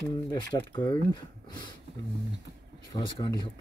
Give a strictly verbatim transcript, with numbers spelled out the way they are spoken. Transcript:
Der Stadt Köln. Ich weiß gar nicht, ob